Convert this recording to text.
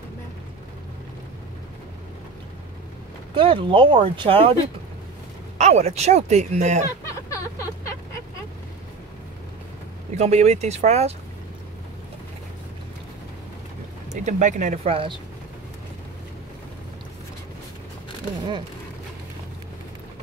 Good Lord, child. I would have choked eating that. You gonna be able to eat these fries? Eat them baconator fries. Mm-hmm.